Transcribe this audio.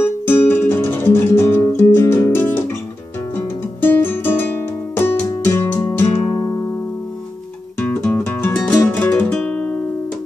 (no speech)